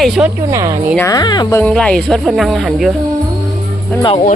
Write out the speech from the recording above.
ฟ์สดอยู่หน้านี่นะ เบิ่งไลฟ์สดเพิ่นนั่งหันอยู่ เพิ่นบอกโอน